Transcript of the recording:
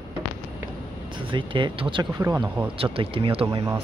続いて到着フロアの方、ちょっと行ってみようと思います。